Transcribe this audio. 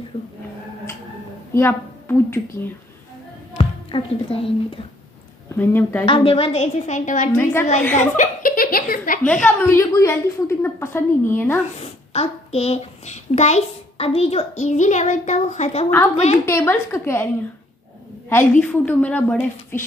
ये आप पूछ चुकी हैं। आपने बताया नहीं था। मैंने बताया। आपने बोला टमाटर। मैं कहा मुझे कोई हेल्दी फूड इतना पसंद ही नहीं है ना। ओके गाइस, अभी जो इजी लेवल था वो खत्म हो आप वेजिटेबल्स का कह रही हैं, हेल्दी फूड तो मेरा बड़े फिश।